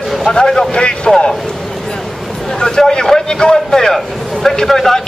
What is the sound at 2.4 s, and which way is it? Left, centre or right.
A man's voice, centre.